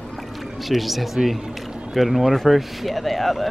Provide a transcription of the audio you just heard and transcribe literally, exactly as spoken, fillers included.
Shoes just have to be good and waterproof. Yeah, they are though.